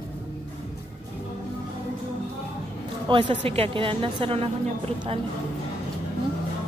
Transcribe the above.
O eso sí que aquí deben de hacer unas uñas brutales.